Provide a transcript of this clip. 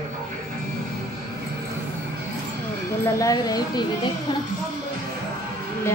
और गोला लाग रहा है टीवी देखण। ले।